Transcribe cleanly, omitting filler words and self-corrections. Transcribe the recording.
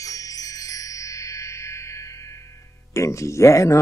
Indianer.